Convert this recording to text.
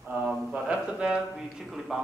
But after that, we quickly bounced.